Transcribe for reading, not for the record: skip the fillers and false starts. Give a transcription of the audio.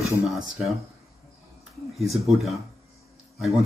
Master. He's a Buddha. I want.